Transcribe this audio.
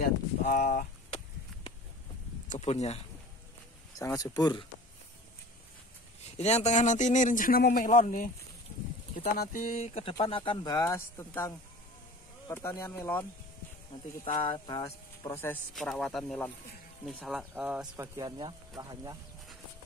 Lihat kebunnya sangat subur. Ini yang tengah nanti ini rencana mau melon nih. Kita nanti ke depan akan bahas tentang pertanian melon. Nanti kita bahas proses perawatan melon. Ini salah sebagiannya lahannya.